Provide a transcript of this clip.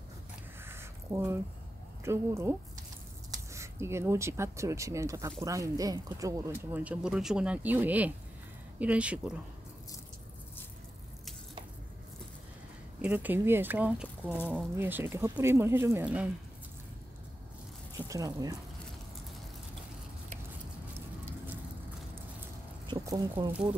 골 쪽으로, 이게 노지 밭으로 치면 저 밭고랑인데 그쪽으로 이제 먼저 물을 주고 난 이후에 이런 식으로 이렇게 위에서 조금 위에서 이렇게 헛뿌림을 해주면은 좋더라고요. 조금 골고루.